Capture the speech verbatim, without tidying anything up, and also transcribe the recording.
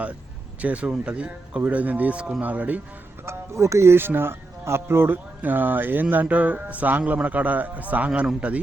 చేస్తూ ఉంటుంది. ఒక వీడియో నేను తీసుకున్నా ఆల్రెడీ, ఓకే చేసిన అప్లోడ్. ఏంటంటే సాంగ్లో మన కాడ సాంగ్ అని ఉంటుంది.